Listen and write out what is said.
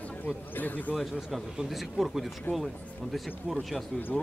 Вот Лев Николаевич рассказывает, он до сих пор ходит в школы, он до сих пор участвует в